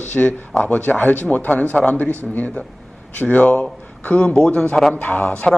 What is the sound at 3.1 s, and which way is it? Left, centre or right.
Speech, left.